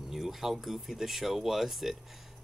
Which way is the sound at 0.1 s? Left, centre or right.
Centre.